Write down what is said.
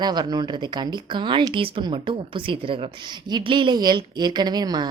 வரணுன்றதுக்காண்டி 1/4 teaspoon மட்டும் உப்பு சேர்த்துருக்குறோம். இட்லியில் ஏற்கனவே நம்ம